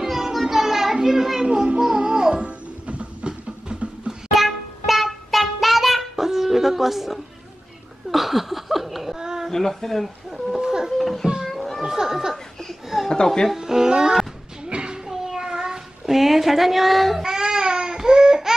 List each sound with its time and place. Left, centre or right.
0.0 s children playing: centre
1.5 s music: centre
2.4 s music: right
4.3 s a sound: centre
9.5 s speech: centre
10.6 s a sound: centre
11.0 s a sound: centre
11.4 s children playing: centre
11.8 s speech: centre
13.1 s speech: centre
13.6 s music: centre
14.7 s a sound: centre